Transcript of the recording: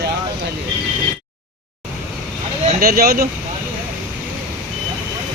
અંદર જાઓ તો.